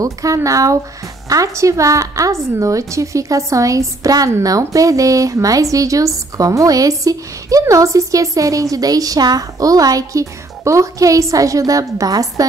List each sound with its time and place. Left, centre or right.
0.0 s a woman's voice: right